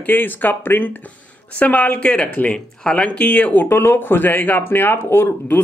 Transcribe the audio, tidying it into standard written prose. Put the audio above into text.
के इसका प्रिंट संभाल के रख लें। हालांकि ये ऑटोलॉक हो जाएगा अपने आप और